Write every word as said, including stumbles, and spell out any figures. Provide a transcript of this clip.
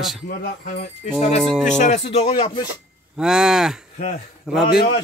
Bunlar da hayvan. Üç tanesi, üç tanesi doğum yapmış. He. He. Rabbim. Yavaş.